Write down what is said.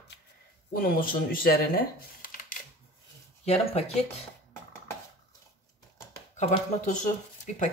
Unumuzun üzerine yarım paket kabartma tozu, bir paket.